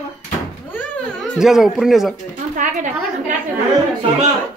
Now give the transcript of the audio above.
যা যাও, উপরে নিয়ে যাও।